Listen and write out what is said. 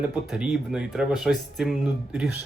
Не потрібно, і треба щось з цим, ну, рішати.